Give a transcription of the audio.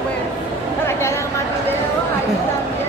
Pues, para que hagan más videos ahí también.